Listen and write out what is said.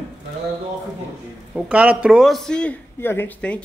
Da galera do off-road. O cara trouxe e a gente tem que